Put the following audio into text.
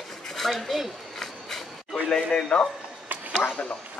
3នាទី អង្គុយលេងនៅនោះខាងទៅនោះ។